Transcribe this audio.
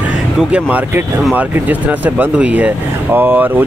क्योंकि मार्केट जिस तरह से बंद हुई है और वो।